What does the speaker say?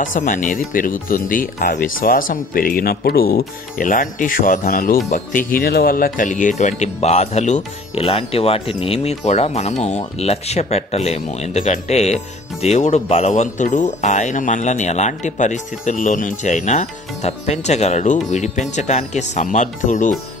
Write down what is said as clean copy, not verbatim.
అనేది పెరుగుతుంది. ఆ విశ్వాసం పెరిగినప్పుడు ఎలాంటి శోధనలు, భక్తిహీనుల వల్ల కలిగేటువంటి బాధలు, ఇలాంటి వాటినేమీ కూడా మనము లక్ష్య పెట్టలేము. ఎందుకంటే దేవుడు బలవంతుడు, ఆయన మనల్ని ఎలాంటి పరిస్థితుల్లో నుంచి అయినా తప్పించగలడు, విడిపించటానికి సమర్థుడు.